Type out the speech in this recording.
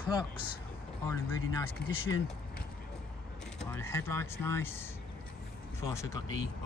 Clocks, all in really nice condition. All the headlights nice. We've also got the